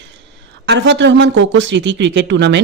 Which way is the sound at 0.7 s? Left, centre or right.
Right.